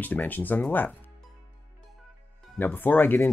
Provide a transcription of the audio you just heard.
Dimensions on the left. Now before I get